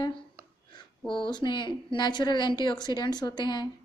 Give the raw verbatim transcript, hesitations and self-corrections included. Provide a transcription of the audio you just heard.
वो उसमें natural antioxidants होते हैं।